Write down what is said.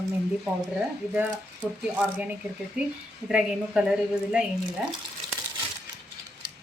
Mehndi powder. ಇದು ಪೂರ್ತಿ organic ಇರ್ತೈತಿ. ಇದ್ರಾಗ ಏನೂ ಕಲರ್ ಇರೋದಿಲ್ಲ, ಏನಿಲ್ಲ.